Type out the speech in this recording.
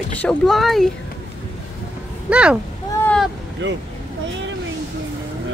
Ik ben zo blij. Nou. Pap. Yo. Kan je er eentje?